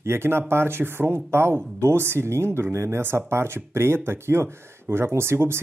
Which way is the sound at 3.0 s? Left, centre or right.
Right.